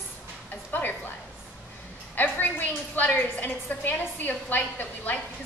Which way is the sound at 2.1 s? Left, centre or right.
Left.